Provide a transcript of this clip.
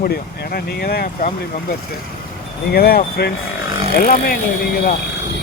முடியும். ஏன்னா நீங்கள் தான் என் ஃபேமிலி மெம்பர்ஸு, நீங்கள் தான் என் ஃப்ரெண்ட்ஸ், எல்லாமே எங்களுக்கு நீங்கள் தான்.